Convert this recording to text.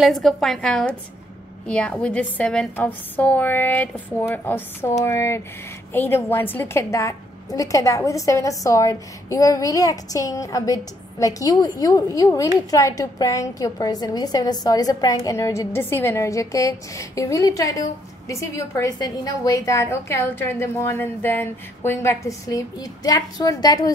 Let's go find out. Yeah, with the Seven of Swords, Four of Swords, Eight of Wands. Look at that. Look at that. With the Seven of Swords, you are really acting a bit like you really try to prank your person. With the Seven of Swords, it's a prank energy, deceive energy, okay? You really try to deceive your person in a way that, okay, I'll turn them on and then going back to sleep. That was.